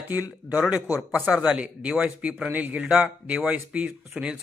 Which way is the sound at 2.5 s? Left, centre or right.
Right.